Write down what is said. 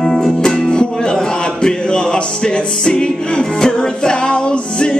Well, I've been lost at sea for 1,000